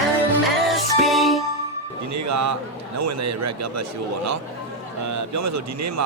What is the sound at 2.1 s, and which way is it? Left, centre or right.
Music, right.